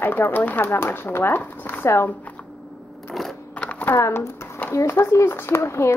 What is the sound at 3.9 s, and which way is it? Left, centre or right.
Speech, left.